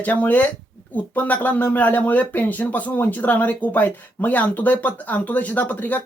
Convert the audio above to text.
त्याच्यामुळे उत्पन्न दाखला न मिळाल्यामुळे पेन्शनपासून वंचित राहणारे खूप आहेत. मग या अंत्योदय शिधापत्रिका.